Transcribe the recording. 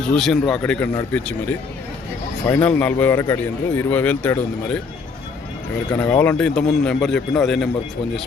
చూసిండ్రు అక్కడిక్కడ నడిపించి మరి ఫైనల్ 40 వరకు అడిగినారు. 20,000 తేడా ఉంది. మరి ఎవరికైనా కావాలంటే ఇంతకుముందు నెంబర్ చెప్పిండో అదే నెంబర్కి ఫోన్ చేసి.